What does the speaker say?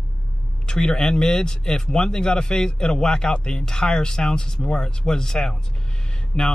Tweeter and mids. If one thing's out of phase, it'll whack out the entire sound system where it sounds. Now,